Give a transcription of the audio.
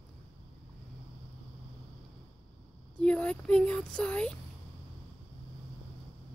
Do you like being outside?